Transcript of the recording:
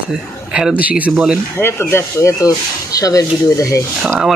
হ্যাঁ, উদ্দেশ্যে কিছু বলেন। হ্যাঁ তো দেখো, এ তো সবের ভিডিও দেখে। আমার।